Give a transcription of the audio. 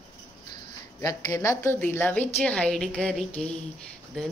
रखना तो दिला विच हाइड करके।